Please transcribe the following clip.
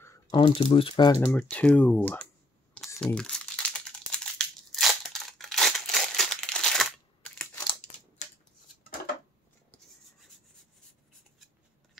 On to booster pack number 2. Let's see.